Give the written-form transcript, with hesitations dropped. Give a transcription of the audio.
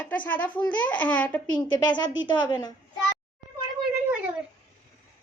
একটা সাদা ফুল দে, হ্যাঁ একটা পিঙ্ক দে, ব্যাস আর দিতে হবে না। পরে বলবেন হয়ে যাবে।